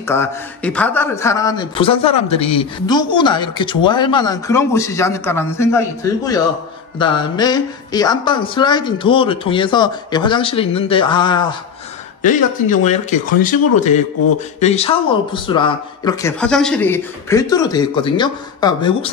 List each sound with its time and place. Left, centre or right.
0.1 s speech: centre